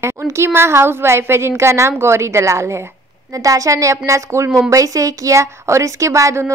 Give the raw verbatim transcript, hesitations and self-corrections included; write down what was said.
उनकी माँ house wife है जिनका नाम गौरी दलाल है। नताशा ने अपना स्कूल मुंबई से ही किया और इसके बाद उन्होंने।